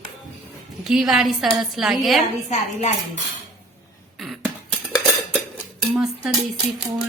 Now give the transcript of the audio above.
ઘી વાળી સરસ લાગે. ઘીવાળી સારી લાગે. મસ્ત દેશી ફૂલ.